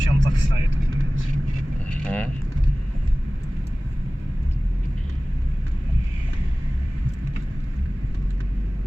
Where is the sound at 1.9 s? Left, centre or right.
Centre.